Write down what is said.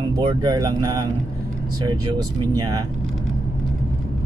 Border lang ng Sergio Osmeña.